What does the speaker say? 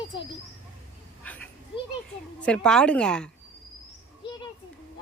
செடி, கீரை செடி. சரி, பாடுங்க. கீரை செடி.